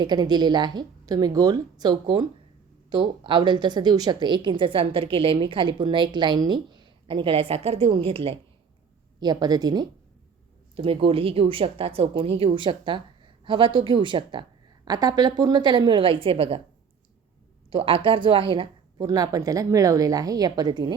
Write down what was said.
ठिकाणी दिलेला आहे. तुम्ही गोल, चौकोन तो आवडेल तसं देऊ शकता. 1 इंचाचं अंतर केलं आहे मी खाली पुन्हा एक लाईननी आणि गळ्याचा आकार देऊन घेतला आहे. या पद्धतीने तुम्ही गोलही घेऊ शकता, चौकोनही घेऊ शकता, हवा तो घेऊ शकता. आता आपल्याला पूर्ण त्याला मिळवायचं आहे बघा. तो आकार जो आहे ना पूर्ण आपण त्याला मिळवलेला आहे या पद्धतीने.